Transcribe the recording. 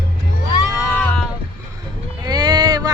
ए.